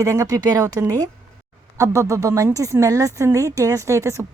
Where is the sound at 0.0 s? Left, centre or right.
Right.